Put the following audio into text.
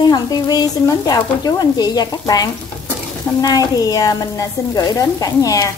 Hồng TV xin mến chào cô chú anh chị và các bạn. Hôm nay thì mình xin gửi đến cả nhà.